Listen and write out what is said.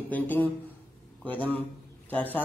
Painting को एकदम चार चांद।